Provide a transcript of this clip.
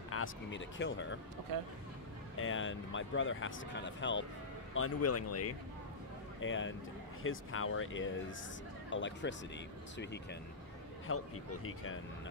Asking me to kill her. Okay. And my brother has to kind of help unwillingly, and his power is electricity, so he can help people. He can